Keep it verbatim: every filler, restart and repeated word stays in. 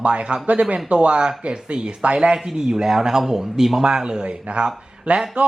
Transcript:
ใบครับ ก็จะเป็นตัวเกรดสี่ stride แรกที่ดีอยู่แล้วนะครับผมดีมากๆเลยนะครับ และก็